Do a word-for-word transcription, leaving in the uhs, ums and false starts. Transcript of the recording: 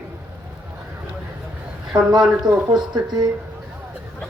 সম্মানিত উপস্থিতি।